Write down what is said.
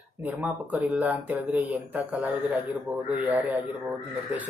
ನಿರ್ಮಾಪಕರಿಲ್ಲ ಅಂತ ಹೇಳಿದ್ರೆ ಎಂಥ ಕಲಾವಿದರಾಗಿರ್ಬೋದು, ಯಾರೇ ಆಗಿರ್ಬೋದು, ನಿರ್ದೇಶಕ.